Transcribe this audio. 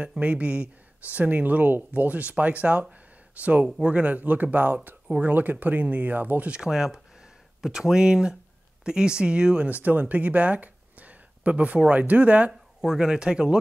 It may be sending little voltage spikes out. So we're going to look at putting the voltage clamp between the ECU and the Stillen piggyback. But before I do that, we're going to take a look.